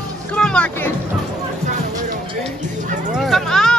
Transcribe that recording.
Come on, Marcus. Come on.